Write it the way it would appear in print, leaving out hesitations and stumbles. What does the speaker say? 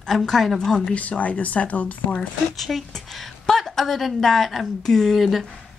I'm kind of hungry, so I just settled for a fruit shake. But other than that, I'm good.